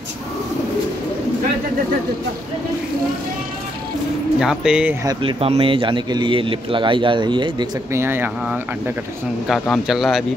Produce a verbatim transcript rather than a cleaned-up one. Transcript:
यहाँ पे है प्लेटफॉर्म में जाने के लिए लिफ्ट लगाई जा रही है। देख सकते हैं यहाँ अंडर कंस्ट्रक्शन का काम चल रहा है अभी।